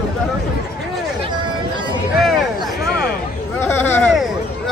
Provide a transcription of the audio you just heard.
Yeah.